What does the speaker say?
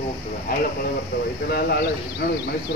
ಹೋಗ್ತದೆ, ಹಳ್ಳ ಕೊಳೆ ಬರ್ತವೆ, ಈ ಥರ ಎಲ್ಲ ಹಳ್ಳ ನೋಡಿ ಮೈಸೂರು.